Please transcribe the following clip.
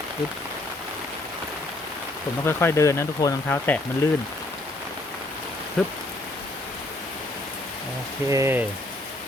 ปึ๊บ ผมต้องค่อยๆเดินนะทุกคนรองเท้าแตะมันลื่น ฮึบ โอเค